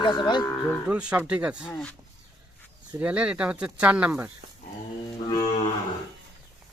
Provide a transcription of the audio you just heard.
ঠিক আছে ভাই। ঝুল টুল সব ঠিক আছে। হ্যাঁ। সিরিয়ালের এটা হচ্ছে 4 নাম্বার।